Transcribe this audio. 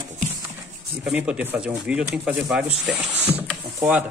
E para mim poder fazer um vídeo, eu tenho que fazer vários testes. Concorda?